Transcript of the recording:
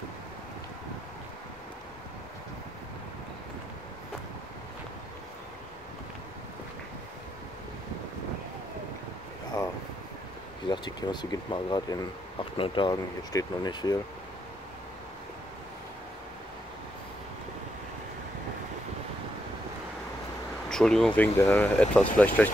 Ja, wie gesagt, die Kirmes beginnt mal gerade in 8, 9 Tagen. Hier steht noch nicht viel. Entschuldigung wegen der etwas vielleicht schlechten